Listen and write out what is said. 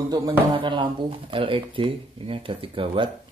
Untuk menyalakan lampu LED ini ada 3 watt.